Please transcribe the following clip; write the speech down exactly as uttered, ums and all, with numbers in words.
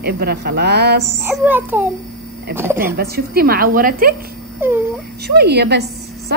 إبرة خلاص. إبرتين. إبرتين بس. شفتي ما عورتك؟ شوية بس. صح؟